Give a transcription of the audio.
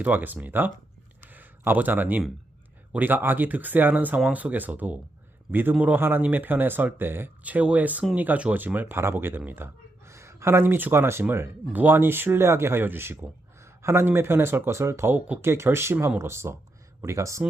기도하겠습니다. 아버지 하나님, 우리가 악이 득세하는 상황 속에서도 믿음으로 하나님의 편에 설 때 최후의 승리가 주어짐을 바라보게 됩니다. 하나님이 주관하심을 무한히 신뢰하게 하여 주시고 하나님의 편에 설 것을 더욱 굳게 결심함으로써 우리가 승